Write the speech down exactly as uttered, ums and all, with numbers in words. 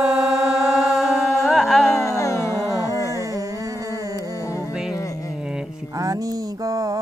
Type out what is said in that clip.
Ube. Ani go.